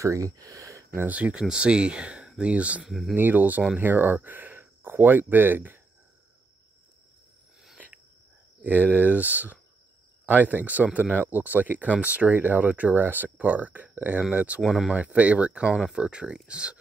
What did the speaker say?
Tree. And as you can see, these needles on here are quite big. It is, I think, something that looks like it comes straight out of Jurassic Park, and it's one of my favorite conifer trees.